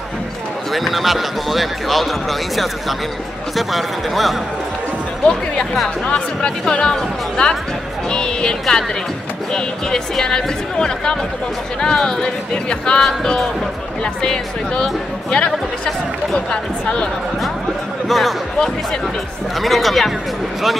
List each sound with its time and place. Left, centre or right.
0.7 s speech: centre
3.5 s speech: centre
6.0 s speech: left
18.0 s speech: centre